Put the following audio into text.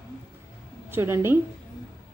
చూడండి.